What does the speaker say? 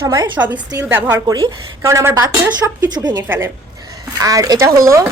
সময় সব স্টিল ব্যবহার করি, কারণ আমার বাচ্চারা সব কিছু ভেঙে ফেলে। আর এটা হলো